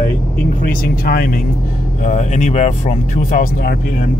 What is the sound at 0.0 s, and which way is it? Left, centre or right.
Speech, left.